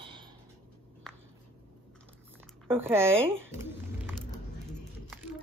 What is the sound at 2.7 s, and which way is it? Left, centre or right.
Speech, centre.